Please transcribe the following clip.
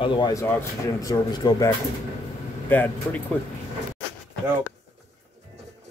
Otherwise, oxygen absorbers go back bad pretty quickly. So.